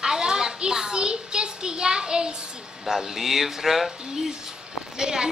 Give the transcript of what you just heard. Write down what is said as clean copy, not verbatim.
Alors ici, qu'est-ce qu'il y a ici? La livre. Livre.